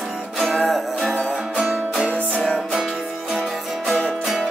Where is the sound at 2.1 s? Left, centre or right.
Left.